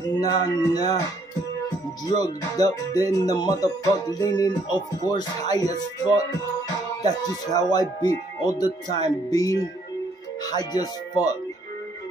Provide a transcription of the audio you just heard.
Nah, nah. Drugged up, then the motherfucker leaning, of course, high as fuck. That's just how I be all the time, be high as fuck.